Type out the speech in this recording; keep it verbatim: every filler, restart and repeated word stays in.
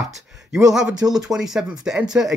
You will have until the twenty-seventh to enter.